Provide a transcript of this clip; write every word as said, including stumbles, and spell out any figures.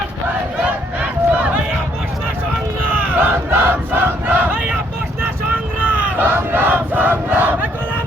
এই আপোষ না সংগ্রাম, এই আপোষ না সংগ্রাম। গোলাম।